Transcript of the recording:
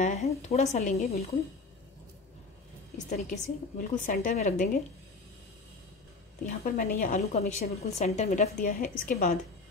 है, थोड़ा सा लेंगे, बिल्कुल इस तरीके से बिल्कुल सेंटर में रख देंगे। तो यहाँ पर मैंने ये आलू का मिक्सचर बिल्कुल सेंटर में रख दिया है। इसके बाद